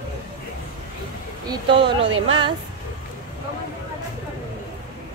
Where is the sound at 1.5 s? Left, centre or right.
Centre.